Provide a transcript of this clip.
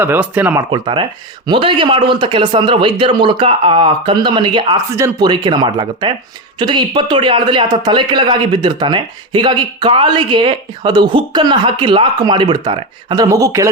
ವ್ಯವಸ್ಥೆಯನ್ನು ಮಾಡ್ಕೊಳ್ತಾರೆ. ಮೊದಲಿಗೆ ಮಾಡುವಂಥ ಕೆಲಸ ಅಂದ್ರೆ ವೈದ್ಯರ ಮೂಲಕ ಆ ಕಂದಮ್ಮನಿಗೆ ಆಕ್ಸಿಜನ್ ಪೂರೈಕೆಯನ್ನು ಮಾಡಲಾಗುತ್ತೆ. ಜೊತೆಗೆ 20 ಅಡಿ ಆಳದಲ್ಲಿ ಆತ ತಲೆ ಕೆಳಗಾಗಿ ಬಿದ್ದಿರ್ತಾನೆ. ಹೀಗಾಗಿ ಕಾಲಿಗೆ ಅದು ಹುಕ್ಕನ್ನು ಹಾಕಿ ಲಾಕ್ ಮಾಡಿಬಿಡ್ತಾರೆ. ಅಂದ್ರೆ ಮಗು ಕೆಳಗಡೆ.